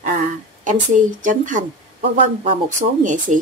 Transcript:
MC Trấn Thành, vân vân và một số nghệ sĩ.